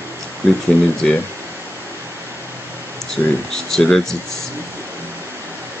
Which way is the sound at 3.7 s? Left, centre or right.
Centre.